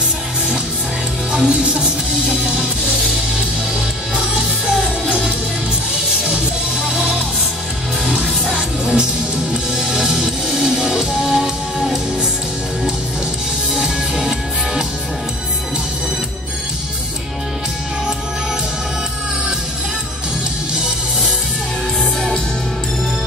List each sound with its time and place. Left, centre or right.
1.3 s music: right
4.6 s music: centre
8.1 s music: right
13.7 s music: centre